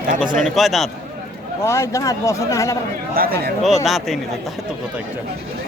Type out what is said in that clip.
এক বছর মানে কয় দাঁত? কয় দাঁত বছর না হলে আবার। ও দাঁতই নি তো, তাই তো কথা একটা।